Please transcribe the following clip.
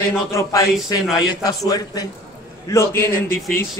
En otros países no hay esta suerte, lo tienen difícil.